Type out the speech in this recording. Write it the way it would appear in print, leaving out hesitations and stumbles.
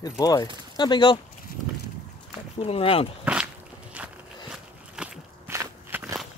Good boy. Come, Bingo. Stop fooling around.